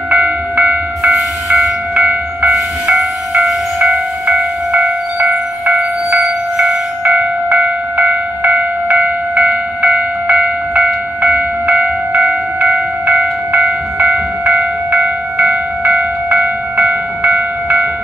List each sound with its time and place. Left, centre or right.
0.1 s train: right
2.0 s a sound: right
5.7 s train: centre
7.1 s train: right
14.5 s bell: right